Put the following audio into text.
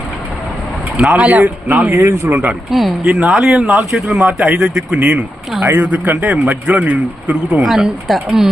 నాలుగు ఏజెన్సీలు ఉంటారు. ఈ నాలుగు చేతులు మారితే ఐదో దిక్కు నేను. ఐదో దిక్కు అంటే మధ్యలో నేను తిరుగుతూ ఉంటాను. అంత.